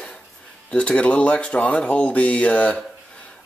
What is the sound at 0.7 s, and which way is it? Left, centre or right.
Speech, left.